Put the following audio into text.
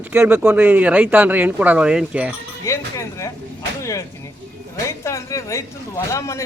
ಕೇಳಬೇಕು ಅಂದರೆ ಈಗ ರೈತ ಅಂದರೆ ಹೆಣ್ಣು ಕೊಡಲ್ವ ಏನಕ್ಕೆ? ಏನಕ್ಕೆ ಅಂದರೆ ಅದು ಹೇಳ್ತೀನಿ. ರೈತ ಅಂದರೆ ರೈತಂದು ಹೊಲ ಮನೆ.